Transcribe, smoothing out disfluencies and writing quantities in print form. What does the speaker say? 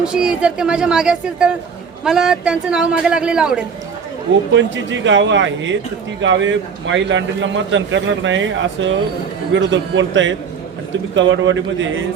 जर ते माझ्या मागे असतील तर मला त्यांचं नाव मागे लागलेलं आवडेल. ओपनची जी गावं आहेत ती गावे माई लांडेंना मतदान करणार नाही असं विरोधक बोलतायत आणि तुम्ही कवाडवाडीमध्ये.